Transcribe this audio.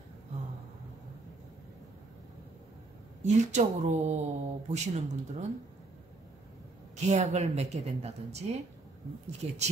일적으로 보시는 분들은 계약을 맺게 된다든지 이게.